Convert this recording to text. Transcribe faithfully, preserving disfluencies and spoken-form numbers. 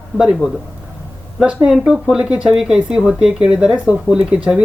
ಬರಿಬೋದು. ಪ್ರಶ್ನೆ ಎಂಟು, फूल की छवि कैसी होती है ಕೇಳಿದರೆ. ಸೊ फूल की छवि.